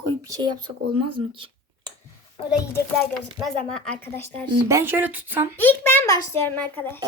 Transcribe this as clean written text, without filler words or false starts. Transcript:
Koyup bir şey yapsak olmaz mı ki? Orada yiyecekler gözükmez ama arkadaşlar. Ben şöyle tutsam. İlk ben başlıyorum arkadaşlar.